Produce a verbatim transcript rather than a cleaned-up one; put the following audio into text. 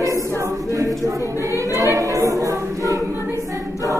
Many, many.